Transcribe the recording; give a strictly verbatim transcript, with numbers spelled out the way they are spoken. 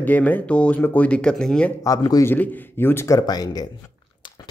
Game है तो उसमें कोई दिक्कत नहीं है, आप इनको ईजिली यूज कर पाएंगे।